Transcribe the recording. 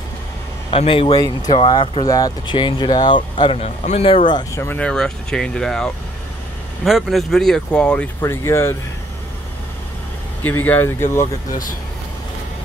I may wait until after that to change it out. I don't know. I'm in no rush. I'm in no rush to change it out. I'm hoping this video quality is pretty good. Give you guys a good look at this.